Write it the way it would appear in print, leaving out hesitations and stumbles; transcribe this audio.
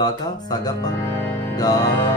का सा गा पा गा।